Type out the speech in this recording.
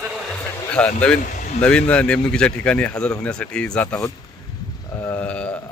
हा, नवीन नवीन नेमणुकीच्या ठिकाणी हजर होण्यासाठी जात आहोत.